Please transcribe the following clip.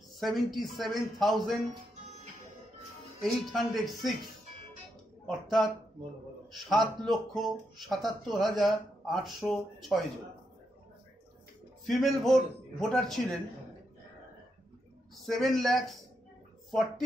77,806, অর্থাৎ 7,77,806 জন। Female voter ছিলেন 7 lakhs 40।